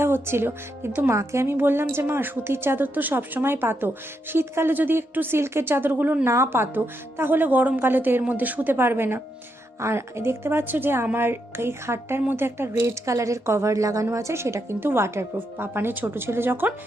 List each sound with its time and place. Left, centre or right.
0.0 s a woman's voice: right
6.2 s a woman's voice: right